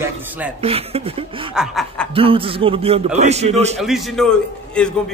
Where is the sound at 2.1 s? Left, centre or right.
Centre.